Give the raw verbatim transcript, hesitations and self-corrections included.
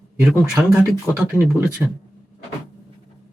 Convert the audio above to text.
এরকম সাংঘাতিক কথা তিনি বলেছেন।